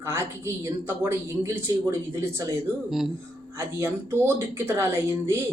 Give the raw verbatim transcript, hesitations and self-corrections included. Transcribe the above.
కాకికి ఇంత కూడా ఎంగిలి చేయి కూడా విదిలించలేదు. అది ఎంతో దుఃఖితురాలయ్యింది.